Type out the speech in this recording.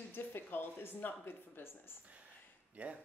Difficult is not good for business. Yeah.